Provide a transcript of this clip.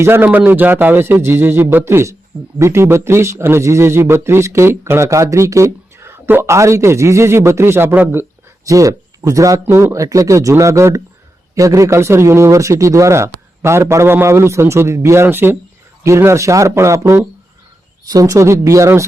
બીજા નંબરની જાત આવે છે જીજેજી 32, બીટી 32 અને જીજેજી 32 કે ઘણા કાદરી કે. તો આ રીતે જીજેજી 32 આપણા જે ગુજરાતનું એટલે કે જુનાગઢ એગ્રીકલ્ચર યુનિવર્સિટી દ્વારા બહાર પાડવામાં આવેલું સંશોધિત બિયારણ છે. ગિરનાર 4 પણ આપણું સંશોધિત બિયારણ.